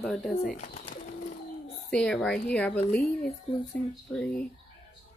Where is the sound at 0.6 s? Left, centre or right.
Left.